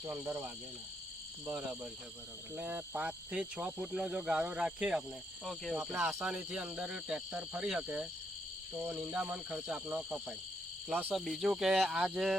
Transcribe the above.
તો અંદર વાગે ના. બરાબર છે, બરાબર. એટલે 5થી 6 ફૂટનો જો ગાળો રાખીએ આપણે તો આપણે આસાનીથી અંદર ટ્રેક્ટર ફરી શકે, તો નિંદામણ ખર્ચ આપણો કપાય. પ્લસ બીજું કે આ જે